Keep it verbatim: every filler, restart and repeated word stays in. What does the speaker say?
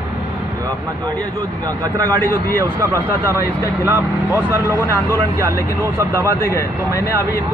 अपना गाड़ी जो कचरा गाड़ी जो दी है उसका भ्रष्टाचार है, इसके खिलाफ बहुत सारे लोगों ने आंदोलन किया, लेकिन वो सब दबाते गए। तो मैंने अभी इनको।